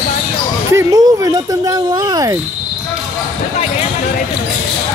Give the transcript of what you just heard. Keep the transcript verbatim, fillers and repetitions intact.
Keep moving up and down the line.